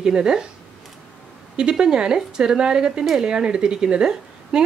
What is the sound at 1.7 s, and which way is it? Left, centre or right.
Speech, centre.